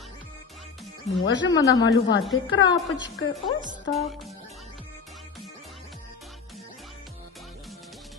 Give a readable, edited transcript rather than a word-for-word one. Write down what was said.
Можемо намалювати крапочки ось так.